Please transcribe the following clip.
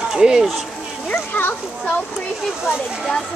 Jeez. Your house is so creepy, but it doesn't.